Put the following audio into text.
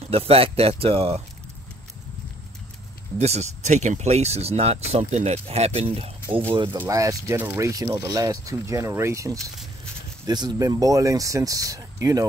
The fact that this is taking place is not something that happened over the last generation or the last two generations. This has been boiling since,